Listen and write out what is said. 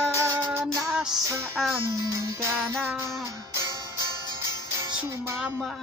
Nasaan ka na? Sumama.